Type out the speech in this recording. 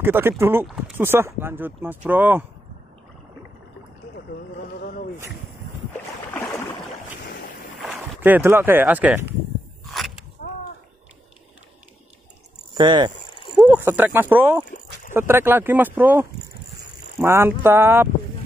Kita keep dulu, susah. Lanjut Mas Bro. Oke, delok ke, aske. Oke. Strike Mas Bro. Strike lagi Mas Bro. Mantap.